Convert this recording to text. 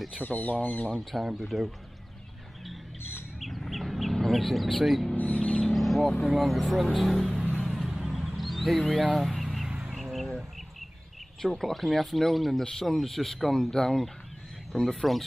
It took a long, long time to do. And as you can see, walking along the front, here we are, 2 o'clock in the afternoon, and the sun's just gone down from the front.